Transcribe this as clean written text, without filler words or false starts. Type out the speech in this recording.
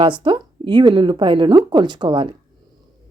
గ్లాస్తో ఈ వెల్లుల్లిపాయలను కొలుచుకోవాలి.